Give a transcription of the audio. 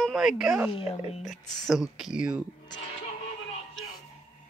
Oh my god. Really? That's so cute.